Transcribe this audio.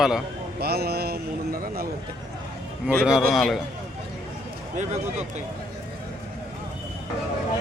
పాలు? పాలు 3.5 4 వస్తాయి. 3.5 4. మేపే కొద్ది వస్తాయి.